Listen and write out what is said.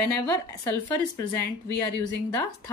Whenever sulfur is present, we are using the